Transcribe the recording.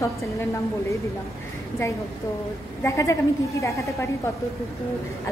সব চ্যানেলের নাম বলেই দিলাম। যাই হোক, তো দেখা যাক আমি কী কী দেখাতে পারি, কতটুকু।